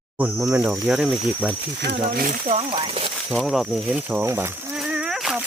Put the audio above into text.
พุ่นมันเป็นดอกเดียวได้ไม่กี่บาทพี่ดอกนี้ สองใบ สองรอบนี้เห็นสองบาท ขอบ